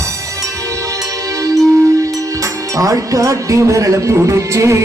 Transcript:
ஆள்காட்டி விரல புடிச்சி.